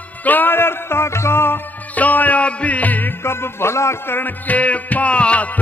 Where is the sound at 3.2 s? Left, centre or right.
Left.